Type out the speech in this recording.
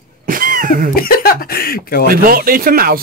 Go on. We bought these from.